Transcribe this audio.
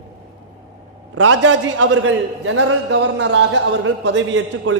ராஜாஜி அவர்கள் ஜெனரல் கவர்னராக அவர்கள் பதவியேற்றுக் கொள்கிறார்.